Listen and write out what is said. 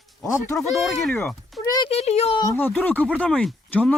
Aa, bu tarafa doğru geliyor. Buraya geliyor. Vallahi durun, kıpırdamayın. Camlar.